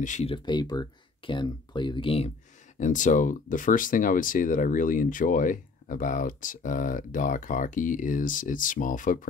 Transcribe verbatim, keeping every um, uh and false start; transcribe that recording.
A sheet of paper can play the game. And so the first thing I would say that I really enjoy about uh, DocHockey is its small footprint.